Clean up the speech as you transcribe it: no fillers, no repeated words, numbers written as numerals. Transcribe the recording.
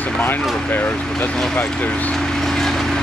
Some minor repairs, but it doesn't look like there's